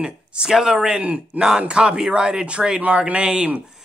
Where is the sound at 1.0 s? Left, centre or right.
Right.